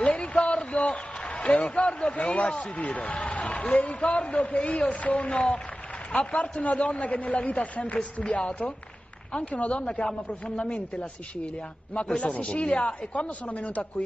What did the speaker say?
Le ricordo che io, lasci dire. Le ricordo che io sono, a parte una donna che nella vita ha sempre studiato, anche una donna che ama profondamente la Sicilia. Ma quella Sicilia, e quando sono venuta qui,